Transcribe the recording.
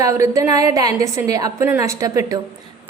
വൃദ്ധനായ ഡാന്റസിന്റെ അപ്പന് നഷ്ടപ്പെട്ടു.